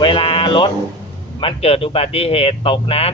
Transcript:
เวลารถ มันเกิดอุบัติเหตุตกน้ำ